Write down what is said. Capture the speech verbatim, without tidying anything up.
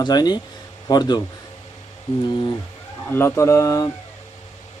যায়নি ফর্দ। আল্লাহ তাআলা।